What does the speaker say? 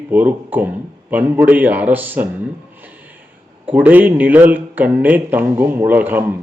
பொறுக்கும் பண்புடைய அரசன் குடை நிழல் கண்ணே தங்கும் உலகம்.